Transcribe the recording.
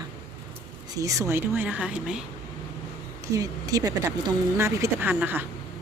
สีสวยด้วยนะคะ เห็นไหม ที่ไปประดับอยู่ตรงหน้าพิพิธภัณฑ์นะคะ